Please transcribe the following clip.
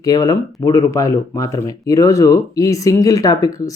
కేవలం 3 రూపాయలు మాత్రమే. ఈరోజు ఈ సింగిల్ టాపిక్.